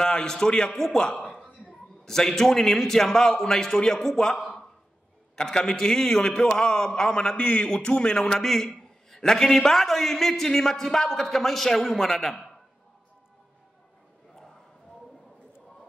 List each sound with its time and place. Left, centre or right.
0.0 s a man's voice: centre
1.3 s a sound: centre
2.0 s a man's voice: centre
7.3 s a man's voice: left; by 12.4 s centre